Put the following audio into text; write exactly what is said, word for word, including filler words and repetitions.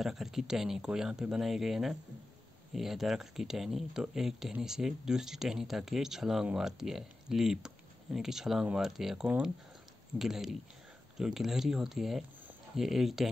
दरख्त की टहनी को। यहाँ पे बनाई गई है ना, ये है दरख्त की टहनी। तो एक टहनी से दूसरी टहनी तक ये छलांग मारती है, लीप यानी कि छलांग मारती है। कौन? गिलहरी। जो गिलहरी होती है ये एक टहनी।